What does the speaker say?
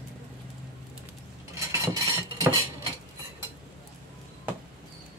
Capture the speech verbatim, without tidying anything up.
(no speech)